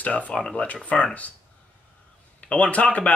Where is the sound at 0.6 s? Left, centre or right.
Left.